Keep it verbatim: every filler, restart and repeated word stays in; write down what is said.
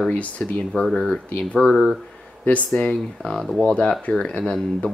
To the inverter, the inverter, this thing, uh, the wall adapter, and then the